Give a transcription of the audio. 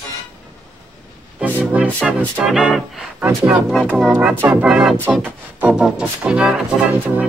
This is 1-7 starter. Ultimate Black Water Take Bobok the Spinner.